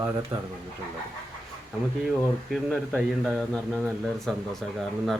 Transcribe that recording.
ഭാഗത്താണ് വന്നിട്ടുള്ളത്. നമുക്ക് ഈ ഓർക്കിഡിനൊരു തൈ ഉണ്ടാകാന്ന് പറഞ്ഞാൽ നല്ലൊരു സന്തോഷമാണ്. കാരണം.